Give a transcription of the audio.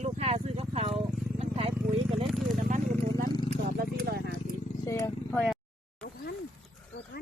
ลูกค้าซื้อกับเขามันขายปุ๋ยก็เลยซื้อน้ำมันอุดหนุนนั้นสอบละ450 เสียพอ พัน